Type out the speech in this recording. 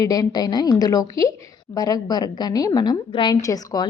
Ingredient అయినా ఇందులోకి బరక్ బరక్గానే మనం గ్రైండ్ చేసుకోవాలి.